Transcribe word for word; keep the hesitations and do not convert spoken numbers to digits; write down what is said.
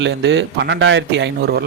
பன்னெண்டாயிரத்தி ஐநூறு.